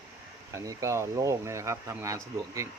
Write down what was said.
คันนี้ก็โล่งเลยนะครับทำงานสะดวกยิ่ง